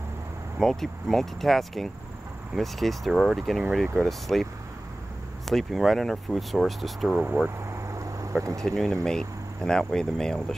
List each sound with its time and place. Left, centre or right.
0.6 s speech: centre
7.7 s a sound: right
8.5 s speech: centre